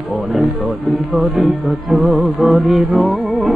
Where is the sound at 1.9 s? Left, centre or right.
Right.